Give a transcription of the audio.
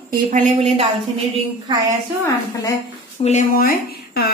এইফালে বোলে ডালচেনিৰ ড্ৰিংক খাই আছো, আনফালে বোলে মই।